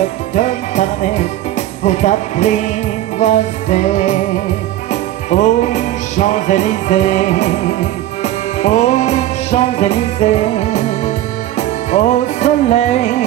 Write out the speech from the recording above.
Te parler pour t'apprivoiser. Aux Champs-Élysées, aux Champs-Élysées, au soleil.